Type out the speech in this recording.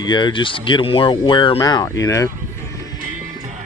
You go, just to get them, wear them out, you know.